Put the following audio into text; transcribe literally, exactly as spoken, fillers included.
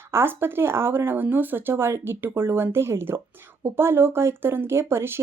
ಆಸ್ಪತ್ರೆ ಆವರಣವನ್ನು ಸ್ವಚ್ಛವಾಗಿಟ್ಟುಕೊಳ್ಳುವಂತೆ ಹೇಳಿದರು. ಉಪ ಲೋಕಾಯುಕ್ತರೊಂದಿಗೆ ಪರಿಶೀಲನೆ.